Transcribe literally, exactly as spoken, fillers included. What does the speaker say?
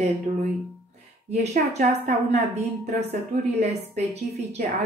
E și aceasta una din trăsăturile specifice ale